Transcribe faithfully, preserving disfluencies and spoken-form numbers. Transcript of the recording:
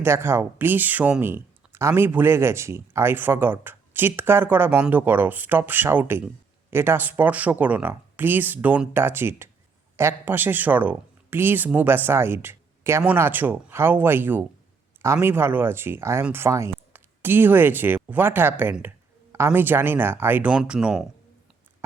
দেখাও। Please show me. আমি ভুলে গেছি। I forgot. চিৎকার করা বন্ধ করো। Stop shouting. এটা স্পর্শ করো না। Please don't touch it. একপাশে সরো। Please move aside. কেমন আছো? How are you? আমি ভালো আছি। I am fine. কী হয়েছে? What happened? আমি জানি না। I don't know.